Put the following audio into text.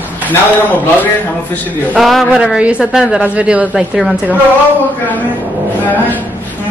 Now that I'm a blogger, I'm officially a blogger. Oh, whatever. You said that in the last video was like 3 months ago.